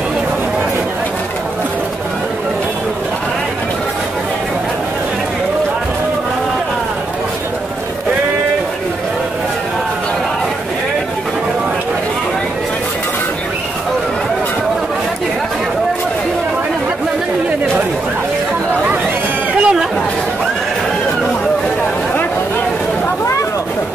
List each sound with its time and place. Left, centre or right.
19.6 s chatter: centre